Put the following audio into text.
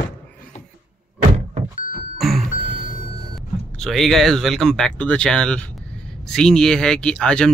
So hey guys, welcome back to the channel. Scene ये है कि आज हम